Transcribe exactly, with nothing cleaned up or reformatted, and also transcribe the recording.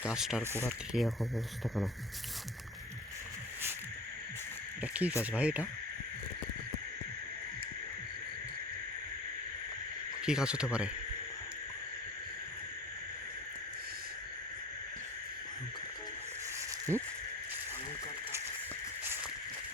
গাছটার গোড়ার থেকে এরকম অবস্থা কেন? এটা কি গাছ ভাই? এটা কি গাছ হতে পারে? হুম?